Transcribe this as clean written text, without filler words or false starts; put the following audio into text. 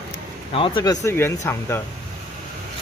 然后这个是原厂的。